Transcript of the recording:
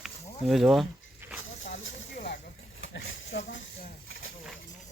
તમે જો.